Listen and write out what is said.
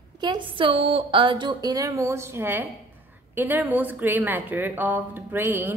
Okay, so जो inner most है, innermost gray matter of the brain.